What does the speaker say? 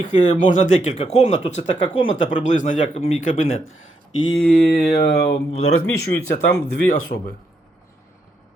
Можна декілька комнат, то це така комната приблизно, як мій кабінет. І розміщуються там дві особи.